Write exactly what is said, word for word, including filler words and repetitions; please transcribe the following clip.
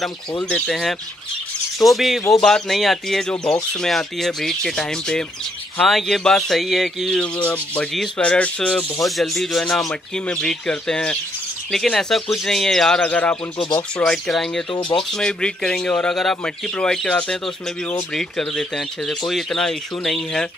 हम खोल देते हैं तो भी वो बात नहीं आती है जो बॉक्स में आती है ब्रीड के टाइम पे। हाँ, ये बात सही है कि बजीज पैरट्स बहुत जल्दी जो है ना मटकी में ब्रीड करते हैं, लेकिन ऐसा कुछ नहीं है यार। अगर आप उनको बॉक्स प्रोवाइड कराएंगे तो वो बॉक्स में भी ब्रीड करेंगे और अगर आप मटकी प्रोवाइड कराते हैं तो उसमें भी वो ब्रीड कर देते हैं अच्छे से, कोई इतना इशू नहीं है।